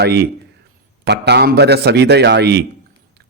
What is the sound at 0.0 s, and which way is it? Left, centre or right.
A man's voice, right.